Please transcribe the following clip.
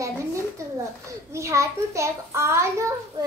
Lemon in Tughlaq. We had to take all the